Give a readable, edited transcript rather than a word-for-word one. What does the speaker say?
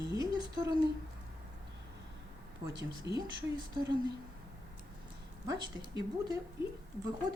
Однієї сторони, потім з іншої сторони. Бачите, і буде, і виходить.